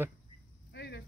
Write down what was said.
Hey, there's.